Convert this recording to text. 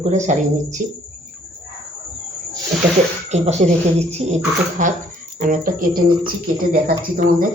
করে সারিয়ে নিচ্ছি। এটাকে এই পাশে রেখে দিচ্ছি, এই দুটো থাক। আমি একটা কেটে নিচ্ছি, কেটে দেখাচ্ছি তোমাদের।